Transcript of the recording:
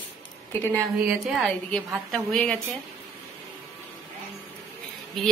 কেটে নেওয়া হয়ে গেছে, আর এদিকে ভাতটা হয়ে গেছে।